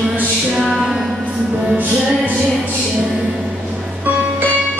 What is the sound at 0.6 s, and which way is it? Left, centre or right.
Music, centre.